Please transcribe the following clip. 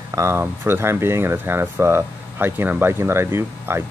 For the time being and the kind of hiking and biking that I do, I